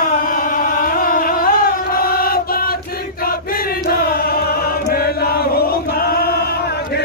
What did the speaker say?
अब्बास का फिर नाम लाऊंगा।